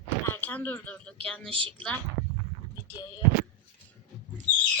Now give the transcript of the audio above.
Erken durdurduk yanlışlıkla videoyu.